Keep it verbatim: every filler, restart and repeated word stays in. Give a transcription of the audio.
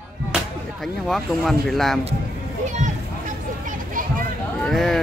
Để thánh hóa công ăn việc làm, để.